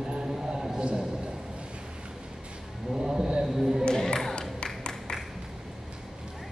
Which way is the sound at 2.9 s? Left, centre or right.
Centre.